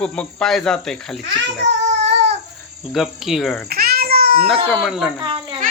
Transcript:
खूप मग पाय जातोय खाली चिखलात. गपकी नका म्हणलं ना.